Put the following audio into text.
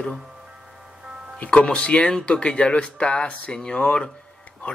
Y como siento que ya lo estás, Señor,